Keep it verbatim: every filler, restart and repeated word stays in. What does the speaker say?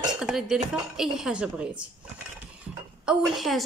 تقدري ديري فيها اي حاجة بغيتي. أول حاجة.